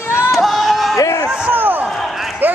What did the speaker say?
Yes!